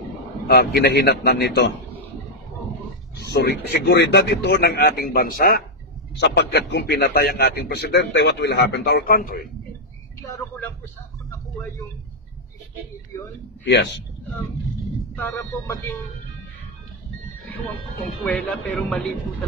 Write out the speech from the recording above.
Kinahinatnan nito. Seguridad ito ng ating bansa sapagkat kung pinatay ang ating presidente, what will happen to our country? Klaro ko lang po saan ko nakuha yung 50 million. Yes. Para po maging, ewan ko kung kwela, pero mali po talaga.